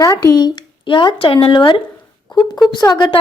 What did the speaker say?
मराठी या चॅनलवर खूप खूप स्वागत.